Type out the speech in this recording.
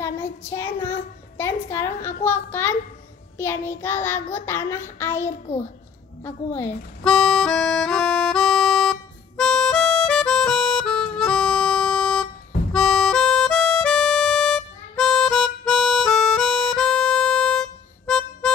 Channel. Dan sekarang aku akan pianika lagu Tanah Airku. Aku mulai.